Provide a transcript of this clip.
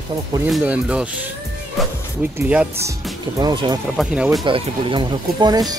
Estamos poniendo en los weekly ads que ponemos en nuestra página web cada vez que publicamos los cupones.